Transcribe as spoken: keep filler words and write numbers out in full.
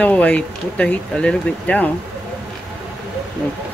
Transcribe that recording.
So I put the heat a little bit down. Look.